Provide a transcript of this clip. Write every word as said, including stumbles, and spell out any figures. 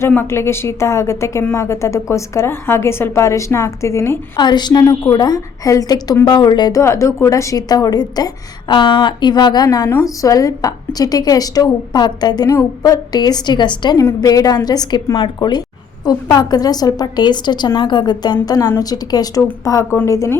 ಮಕ್ಕಳಿಗೆ ಶೀತ ಆಗುತ್ತೆ, ಕೆಮ್ಮಾಗುತ್ತೆ, ಅದಕ್ಕೋಸ್ಕರ. ಹಾಗೆ ಸ್ವಲ್ಪ ಅರಿಶಿನ ಹಾಕ್ತಿದ್ದೀನಿ. ಅರಿಶಿನನೂ ಕೂಡ ಹೆಲ್ತಿಗೆ ತುಂಬ ಒಳ್ಳೆಯದು, ಅದು ಕೂಡ ಶೀತ ಹೊಡೆಯುತ್ತೆ. ಇವಾಗ ನಾನು ಸ್ವಲ್ಪ ಚಿಟಿಕೆಯಷ್ಟು ಉಪ್ಪು ಹಾಕ್ತಾಯಿದ್ದೀನಿ. ಉಪ್ಪು ಟೇಸ್ಟಿಗಷ್ಟೇ, ನಿಮಗೆ ಬೇಡ ಅಂದರೆ ಸ್ಕಿಪ್ ಮಾಡ್ಕೊಳ್ಳಿ. ಉಪ್ಪು ಹಾಕಿದ್ರೆ ಸ್ವಲ್ಪ ಟೇಸ್ಟ್ ಚೆನ್ನಾಗಾಗುತ್ತೆ ಅಂತ ನಾನು ಚಿಟಿಕೆಯಷ್ಟು ಉಪ್ಪು ಹಾಕ್ಕೊಂಡಿದ್ದೀನಿ.